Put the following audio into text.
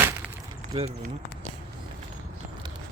Ver bunu.